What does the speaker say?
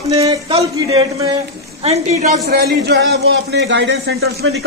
आपने कल की डेट में anti drugs rally जो है वो अपने गाइडेंस सेंटर्स में निकाल।